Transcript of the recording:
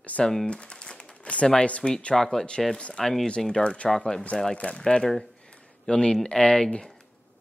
Some semi-sweet chocolate chips. I'm using dark chocolate because I like that better. You'll need an egg.